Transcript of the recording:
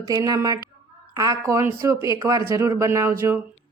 તેના માટે આ કોર્ન સૂપ એકવાર જરૂર બનાવજો.